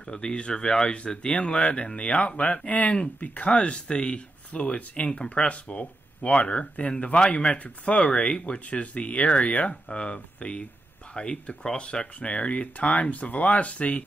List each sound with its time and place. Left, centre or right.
0.0 s speech: centre
5.2 s speech: centre